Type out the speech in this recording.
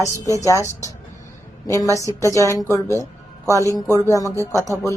আসবে, just মেম্বারশিপটা join করবে, calling করবে, আমাকে কথা বলবে।